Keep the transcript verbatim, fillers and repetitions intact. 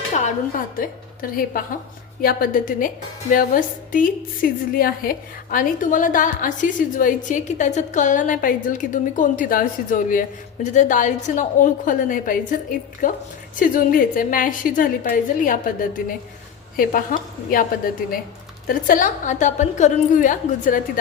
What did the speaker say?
काढून पाहतोय. तर हे पहा, या पद्धतीने व्यवस्थित शिजली आहे. आणि तुम्हाला डाळ अशी शिजवायची आहे की त्याच्यात कळलं नाही पाहिजे की तुम्ही कोणती डाळ शिजवली आहे, म्हणजे त्या डाळीचं नाव ओळखलं नाही पाहिजे, इतकं शिजवून घ्यायचं आहे. मॅशी झाली पाहिजे या पद्धतीने. हे पहा, या पद्धतीने. तर चला, आता आपण करून घेऊया गुजराती.